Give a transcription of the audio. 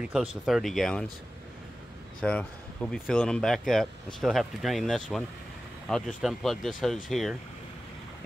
Pretty close to 30 gallons. So we'll be filling them back up. We'll still have to drain this one. I'll just unplug this hose here.